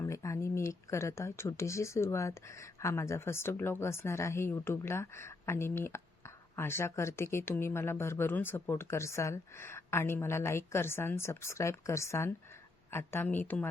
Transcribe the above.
आणि मी एक करत आहे छोटीशी सुरुवात. हा माझा फर्स्ट ब्लॉग असणार आहे यूट्यूबला आणि मी आशा करते की तुम्ही मला भरभरून सपोर्ट करसाल आणि मला लाईक करसान, सबस्क्राईब करसान. आता मी तुम्हाला.